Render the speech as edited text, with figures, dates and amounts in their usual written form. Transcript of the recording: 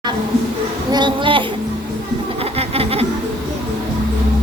หนึ่งเลย